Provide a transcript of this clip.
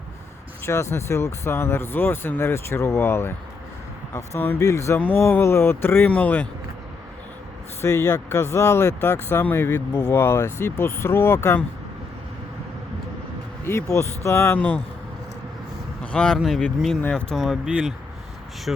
В частності Олександр, зовсім не розчарували. Автомобіль замовили, отримали. Все як казали, так само і відбувалось. І по срокам, і по стану. Гарний відмінний автомобіль, що